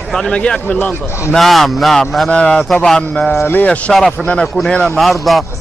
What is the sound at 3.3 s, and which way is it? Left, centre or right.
Speech, left.